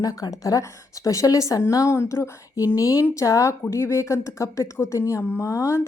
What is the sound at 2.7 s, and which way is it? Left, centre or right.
A woman's voice, left.